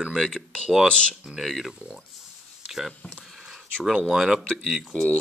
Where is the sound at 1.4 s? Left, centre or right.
Centre.